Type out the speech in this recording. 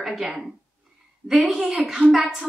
Again. Then he had come back to